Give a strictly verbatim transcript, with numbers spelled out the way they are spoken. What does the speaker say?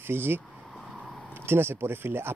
Φύγει. Τι να σε πω ρε φίλε.